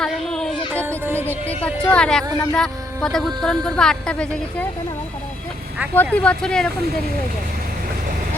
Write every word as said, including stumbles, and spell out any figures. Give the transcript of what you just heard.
সাজানো হয়ে গেছে, পেছনে দেখতেই পাচ্ছ। আর এখন আমরা পতাকা উত্তোলন করবো, আটটা বেজে গেছে, তাই না? আমার কথা হচ্ছে প্রতি বছরে এরকম দেরি হয়ে যায়।